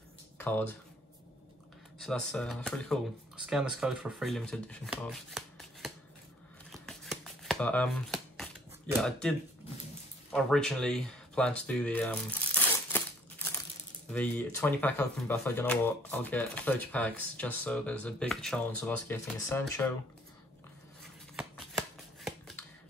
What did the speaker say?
card. So that's really cool. Scan this code for a free limited edition card. But yeah, I did originally plan to do the 20 pack open, but I thought, you know what, I'll get 30 packs just so there's a bigger chance of us getting a Sancho.